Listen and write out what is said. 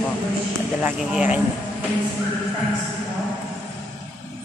O, padala ke kekayu.